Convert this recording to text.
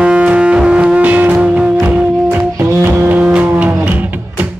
(no speech)